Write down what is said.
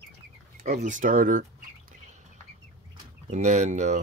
of the starter, and then